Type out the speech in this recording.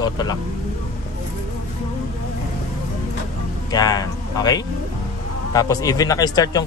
Auto lock. Yan. Okay? Tapos even naka-start yung